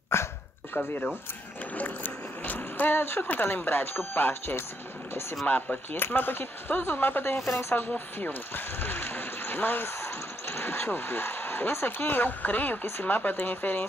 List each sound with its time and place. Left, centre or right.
0.1 s dog: left
0.8 s speech: left
1.8 s rowboat: left
3.2 s speech: left
5.5 s speech: left
5.9 s speech: left
7.3 s speech: centre
8.3 s speech: left